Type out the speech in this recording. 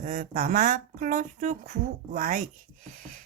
마마 플러스 9y.